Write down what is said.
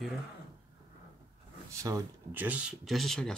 So just to show you.